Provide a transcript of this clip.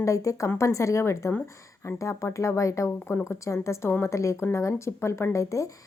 అయితే కంపల్సరిగా పెడతాము. అంటే అప్పట్లో బయట కొనుక్కొచ్చే అంత స్తోమత లేకున్నా కానీ చిప్పల పండు అయితే.